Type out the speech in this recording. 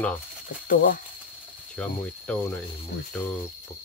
နီၤ, ဆှၢမူတိၢ်နီၤအံၤ မူတိၢ်